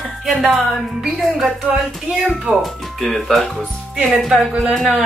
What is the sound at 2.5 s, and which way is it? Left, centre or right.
Speech, centre.